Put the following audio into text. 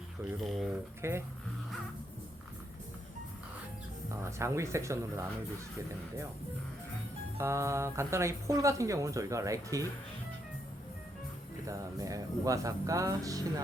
또 이렇게 장비 섹션으로 나눠지시게 되는데요. 간단하게 폴 같은 경우는 저희가 레키, 그 다음에 오가사카,